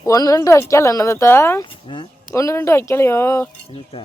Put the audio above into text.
ஒன்று ரெண்டு வைக்கல என்ன தாத்தா? ஒன்று ரெண்டு வைக்கலையோ? என்னத்தா?